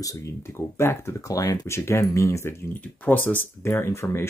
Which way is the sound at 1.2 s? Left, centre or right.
Left.